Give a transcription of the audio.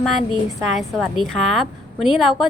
ม่านดีไซน์สวัสดีครับ วันนี้เราก็